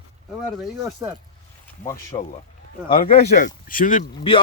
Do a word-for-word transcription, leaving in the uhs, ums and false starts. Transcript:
Ömer Bey göster. Maşallah. Arkadaşlar şimdi bir